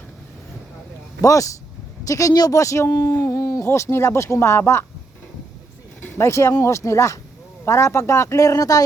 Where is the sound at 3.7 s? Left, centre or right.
Left.